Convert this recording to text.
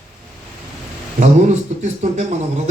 ప్రభువును స్తుతిస్తుంటే మన హృదయం.